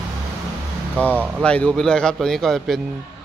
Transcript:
ก็ไล่ดูไปเรื่อยครับตัวนี้ก็เป็น